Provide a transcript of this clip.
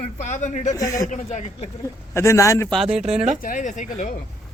ಪಾದ ಇಡೋಕ್ಕಾಗಲ್ಲ ಕಣೋ ಜಾಗ ಇಲ್ಲ ಇದ್ರಲ್ಲಿ. ಅದೇ ನಾನು ಪಾದ ಇಟ್ರೆ ನೋಡು. ಚೆನ್ನಾಗಿದೆ ಸೈಕಲು.